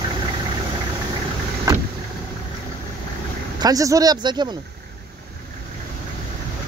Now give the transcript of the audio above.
Qancha so'rayapsiz aka buni?